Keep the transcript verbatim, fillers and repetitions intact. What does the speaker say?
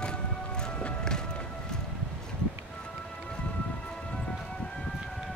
(no speech)